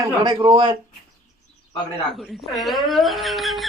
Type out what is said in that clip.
ઘડીક રોવે. પકડી રાખો.